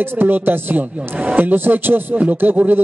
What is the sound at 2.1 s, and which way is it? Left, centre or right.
Speech, right.